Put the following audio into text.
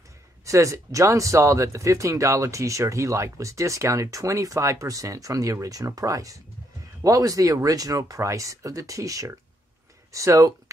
It says, John saw that the $15 t-shirt he liked was discounted 25% from the original price. What was the original price of the t-shirt? So